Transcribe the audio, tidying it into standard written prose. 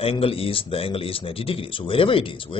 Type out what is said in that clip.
Angle is 90 degree. So wherever it is,